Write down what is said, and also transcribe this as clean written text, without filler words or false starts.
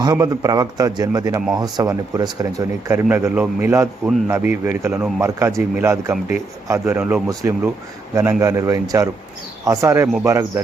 మహమ్మద్ ప్రవక్త జన్మదిన మహోత్సవాన్ని పురస్కరించుకొని కరీంనగర్లో మిలాద్ ఉన్ నబీ వేడుకలను మర్కాజీ మిలాద్ కమిటీ ఆధ్వర్యంలో ముస్లింలు ఘనంగా నిర్వహించారు. అసారే ముబారక్.